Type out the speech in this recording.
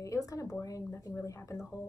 It was kind of boring. Nothing really happened the whole